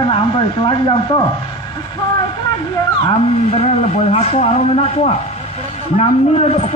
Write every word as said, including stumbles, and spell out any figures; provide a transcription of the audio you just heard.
ᱟᱢ ᱫᱚ ᱮᱠᱞᱟ ᱜᱮᱭᱟᱢ ᱛᱚ? ᱦᱳᱭ, ᱮᱠᱞᱟ ᱜᱮᱭᱟ᱾ ᱟᱢ ᱨᱮᱱ ᱵᱚᱭᱦᱟ ᱠᱚ ᱟᱨᱚ ᱢᱮᱱᱟᱜ ᱠᱚᱣᱟ? ᱱᱟᱢᱱᱤ ᱨᱮᱫᱚ?